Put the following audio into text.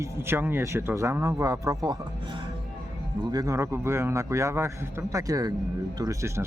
I ciągnie się to za mną, bo a propos, w ubiegłym roku byłem na Kujawach, tam takie turystyczne.